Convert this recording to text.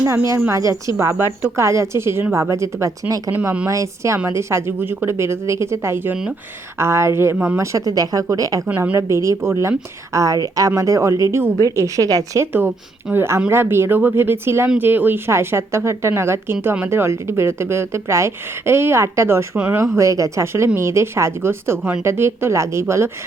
আমি আর মা যাচ্ছি, বাবার তো কাজ আছে সেজন্য বাবা যেতে পারছে না। এখানে মাম্মা এসছে, আমাদের সাজুগুজু করে বেরোতে দেখেছে তাই জন্য। আর মাম্মার সাথে দেখা করে এখন আমরা বেরিয়ে পড়লাম। আর আমাদের অলরেডি উবের এসে গেছে। তো আমরা বেরোবো ভেবেছিলাম যে ওই 7:30 ফাটটা নাগাদ, কিন্তু আমাদের অলরেডি বেরোতে বেরোতে প্রায় এই 8টা 10-15 হয়ে গেছে। আসলে মেয়েদের সাজগোজ তো ঘন্টা দুয়েক তো লাগেই বলো।